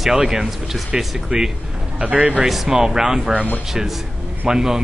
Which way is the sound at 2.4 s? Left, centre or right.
Centre.